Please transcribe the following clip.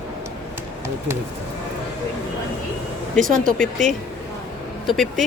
This one 250? 250?